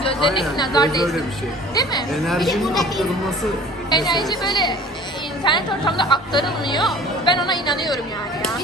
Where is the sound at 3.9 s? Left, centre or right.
Centre.